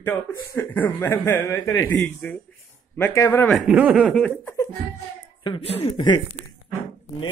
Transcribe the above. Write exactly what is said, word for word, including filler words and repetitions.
मैं मैं मैं तेरे ठीक से मैं कैमरा मैन हूँ।